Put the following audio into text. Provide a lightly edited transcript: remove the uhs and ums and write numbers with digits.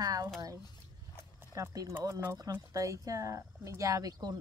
ហើយកាលពីមកអូននៅក្នុងផ្ទៃចាមីយ៉ាវាគុណ។